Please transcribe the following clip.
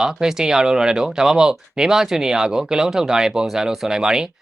ခရစ္စတီယာနိုရိုနယ်ဒိုဒါမှမဟုတ်နေမာဂျူနီယာကိုကလုံးထုတ်ထားတဲ့ပုံစံလို့ဆိုနိုင်ပါတယ်။